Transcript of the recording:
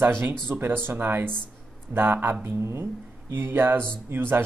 Agentes operacionais da ABIN e os